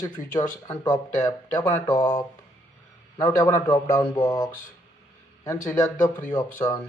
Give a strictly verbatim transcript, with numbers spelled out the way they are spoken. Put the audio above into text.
See features and top tab. Tap on a top. Now tap on a drop down box and select the free option.